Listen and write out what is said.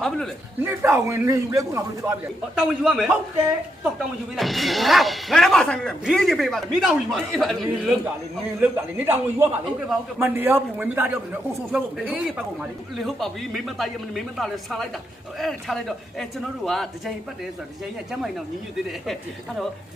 ဘာဖြစ်လို့လဲ။ နှစ်တာဝင်နေယူလဲခုငါဘယ်လိုဖြစ်သွားပြီလဲ။ ဟောတာဝန်ယူရမယ်။ ဟုတ်တယ်။ တော့တာဝန်ယူပေးလိုက်။ ဟာငါလည်းမဆိုင်လို့မင်းကြီးပေးပါမင်းတောင်းယူပါ။ အေးပါ။ နင်လောက်တာလေနင်လောက်တာလေနင်တောင်ဝင်ယူရမှာလေ။ ဟုတ်ကဲ့ပါဟုတ်ကဲ့။ မနေရဘူးမင်းသားတယောက်နေအကုန်ဆိုဆွဲကုန်လေအေးပတ်ကုန်ပါလေ။ လေဟုတ်ပါပြီမိမသားရမမိမသားလည်းဆာလိုက်တာအဲထားလိုက်တော့အဲကျွန်တော်တို့ကတကြိမ်ပတ်တယ်ဆိုတာတကြိမ်ကကျမ်းမိုင်တော့ညီညွတ်သေးတယ်အဲ့တော့။